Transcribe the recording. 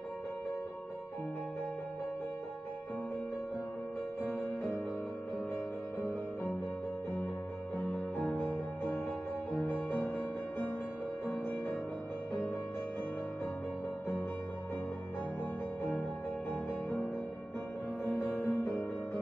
(no speech)